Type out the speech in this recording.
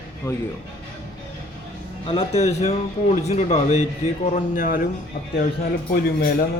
നോക്കിയോ, നല്ല അത്യാവശ്യം പൊളിച്ചിട്ടുണ്ട് കേട്ടോ. വെയിറ്റ് കുറഞ്ഞാലും അത്യാവശ്യം നല്ല പൊലിമേലാണ്.